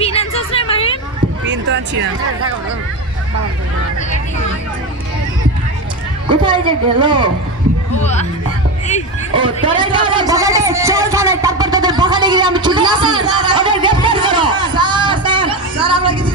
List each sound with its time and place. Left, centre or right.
0.0 s a sound: centre
1.4 s a sound: right
6.4 s speech: centre
8.0 s speech: centre
9.3 s speech: centre
14.5 s music: centre